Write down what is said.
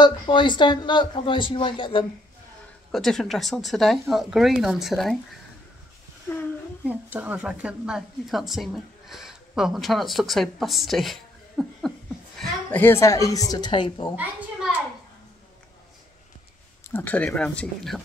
Look, boys, don't look, otherwise you won't get them. Got a different dress on today. I've got green on today. Yeah, don't know if I can. No, you can't see me. Well, I'm trying not to look so busty. But here's our Easter table. I'll turn it round so you can have